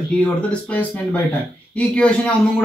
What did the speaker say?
T കൊടുത്ത് displacement by time. ഈ ഇക്വേഷനെ ഒന്നും കൂടെ.